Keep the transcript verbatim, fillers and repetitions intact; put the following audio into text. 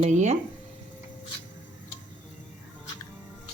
લઈએ.